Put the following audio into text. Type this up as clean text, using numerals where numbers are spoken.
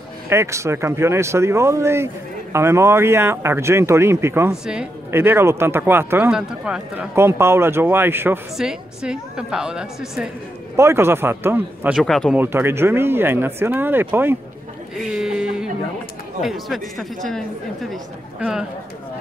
Ex campionessa di volley, a memoria argento olimpico? Sì. Ed era l'84? 84. Con Paola Jowaichoff? Sì, con Paola, sì. Poi cosa ha fatto? Ha giocato molto a Reggio Emilia, in nazionale, e poi? Aspetta, sta facendo l'intervista.